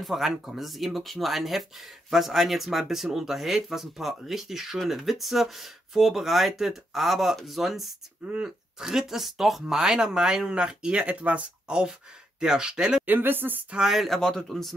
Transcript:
Vorankommen. Es ist eben wirklich nur ein Heft, was einen jetzt mal ein bisschen unterhält, was ein paar richtig schöne Witze vorbereitet, aber sonst tritt es doch meiner Meinung nach eher etwas auf der Stelle. Im Wissensteil erwartet uns